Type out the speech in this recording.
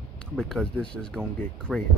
Because this is going to get crazy.